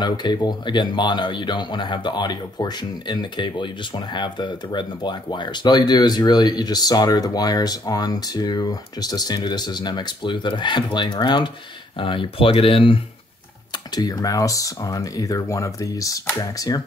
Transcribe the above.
Cable. Again, mono, you don't want to have the audio portion in the cable. You just want to have the red and the black wires. But all you do is you just solder the wires onto just a standard, this is an MXBlue that I had laying around. You plug it in to your mouse on either one of these jacks here.